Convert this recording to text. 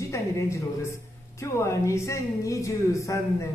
藤谷廉次郎です。今日は2023年。